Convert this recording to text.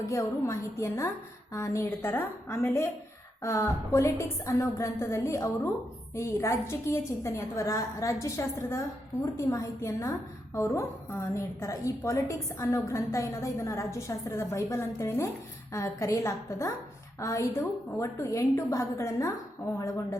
ಬಗ್ಗೆ ಅವರು ಮಾಹಿತಿಯನ್ನು ನೀಡ್ತಾರೆ. ಆಮೇಲೆ ಪೊಲಿಟಿಕ್ಸ್ ಅನ್ನೋ ಗ್ರಂಥದಲ್ಲಿ ಅವರು ಈ ರಾಜಕೀಯ ಚಿಂತನೆ ಅಥವಾ ರಾಜ್ಯಶಾಸ್ತ್ರದ ಪೂರ್ತಿ ಮಾಹಿತಿಯನ್ನು ಅವರು ನೀಡ್ತಾರೆ. ಈ ಪಾಲಿಟಿಕ್ಸ್ ಅನ್ನೋ ಗ್ರಂಥ ಏನದ, ಇದನ್ನು ರಾಜ್ಯಶಾಸ್ತ್ರದ ಬೈಬಲ್ ಅಂತೇಳಿ ಕರೆಯಲಾಗ್ತದ. ಇದು ಒಟ್ಟು 8 ಭಾಗಗಳನ್ನು ಒಳಗೊಂಡದ.